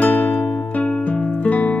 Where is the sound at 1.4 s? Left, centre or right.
Left.